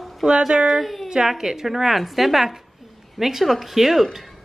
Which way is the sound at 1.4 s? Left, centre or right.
Centre.